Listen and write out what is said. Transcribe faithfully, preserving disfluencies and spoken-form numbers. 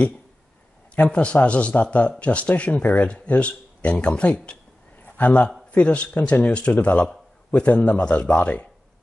Emphasizes that the gestation period is incomplete and the fetus continues to develop within the mother's body.